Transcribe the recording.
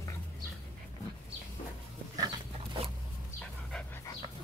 (no speech)